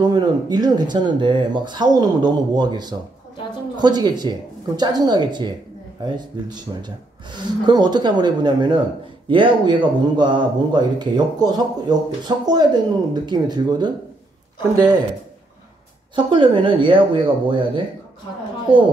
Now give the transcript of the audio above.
그러면은 1은 괜찮은데 막 4, 5 넣으면 너무 뭐 하겠어? 짜증나. 커지겠지? 그럼 짜증나겠지? 네. 아이, 늘리지 말자. 그럼 어떻게 한번 해보냐면은 얘하고 얘가 뭔가 이렇게 섞어야 되는 느낌이 들거든? 근데 섞으려면은 얘하고 얘가 뭐 해야 돼? 같아요.